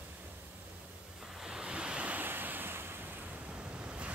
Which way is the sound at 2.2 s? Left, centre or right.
Right.